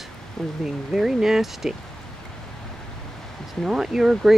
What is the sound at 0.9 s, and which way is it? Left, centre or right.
Speech, centre.